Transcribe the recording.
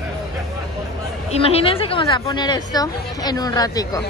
Imagínense cómo se va a poner esto en un ratico.